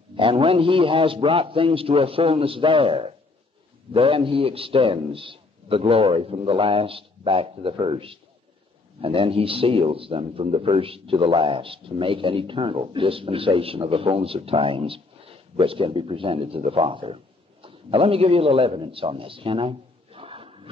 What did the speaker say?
And when he has brought things to a fullness there, then he extends the glory from the last back to the first. And then he seals them from the first to the last to make an eternal dispensation of the fullness of times which can be presented to the Father. Now let me give you a little evidence on this, can I?